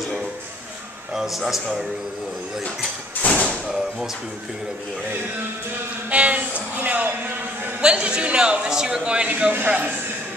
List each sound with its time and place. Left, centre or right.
1.1 s a man's voice: centre
3.2 s thump: left
3.6 s speech: centre
6.0 s a man's voice: right